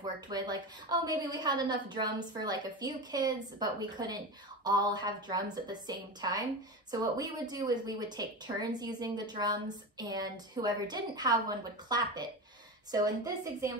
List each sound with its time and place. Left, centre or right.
0.3 s speech: centre